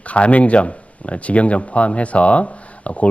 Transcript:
가맹점, 직영점 포함해서.